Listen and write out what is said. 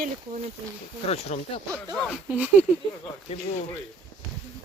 Вони приїхали. Коротше, Ром, ти був.